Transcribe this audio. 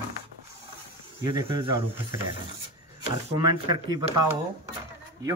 ये देखो, ये झाड़ू फंस रहा है। और कमेंट करके बताओ। यो।